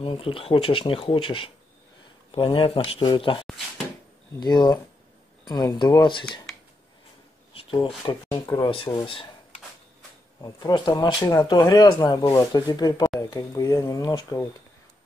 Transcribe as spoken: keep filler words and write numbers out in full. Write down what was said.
Ну, тут хочешь не хочешь, понятно, что это дело ноль двадцать, что как красилось. Вот просто машина то грязная была, то теперь как бы я немножко вот.